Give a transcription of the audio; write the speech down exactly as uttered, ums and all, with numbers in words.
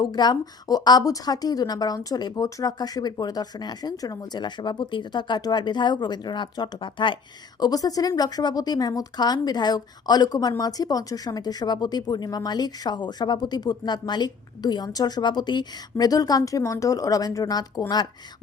গ্রাম ও আবুজহাটি দু নম্বর অঞ্চলে ভোট রক্ষা শিবির পরিদর্শনে আসেন তৃণমূল জেলা সভাপতি তথা কাটোয়ার বিধায়ক রবীন্দ্রনাথ চট্টোপাধ্যায়। উপস্থিত ছিলেন ব্লক সভাপতি মেহমুদ খান, বিধায়ক অলোক কুমার মাঝি, পঞ্চায়েত সমিতির সভাপতি পূর্ণিমা মালিক সহ সভাপতি ভূতনাথ মালিক, দুই অঞ্চল সভাপতি মৃদুলকান্তি মণ্ডল ও রবীন্দ্রনাথ কোনার।